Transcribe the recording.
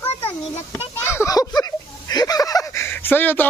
को तो नहीं लगता। सही बताओ।